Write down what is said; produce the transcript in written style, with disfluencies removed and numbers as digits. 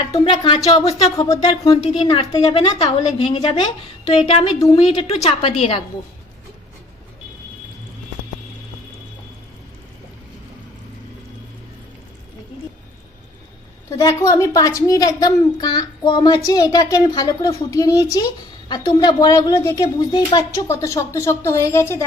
আর তোমরা কাঁচা অবস্থা খবরদার খুন্তি দিয়ে নাড়তে যাবে না, তাহলে ভেঙে যাবে। তো এটা আমি 2 মিনিট একটু চাপা দিয়ে রাখবো। তো দেখো আমি 5 মিনিট একদম কম আছে, এটাকে আমি ভালো করে ফুটিয়ে নিয়েছি। আর তোমরা বড়াগুলো দেখে বুঝতেই পারছো কত শক্ত শক্ত হয়ে গেছে।